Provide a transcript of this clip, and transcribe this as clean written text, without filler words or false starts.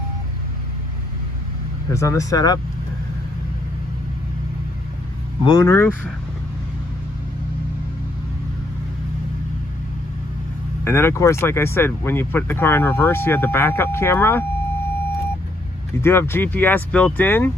There's on the setup. Moonroof. And then of course, like I said, when you put the car in reverse, you have the backup camera. You do have GPS built in.